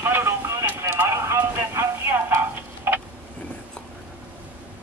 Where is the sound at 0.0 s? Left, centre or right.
Right.